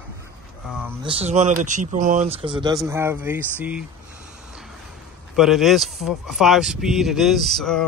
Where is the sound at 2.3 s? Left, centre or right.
Centre.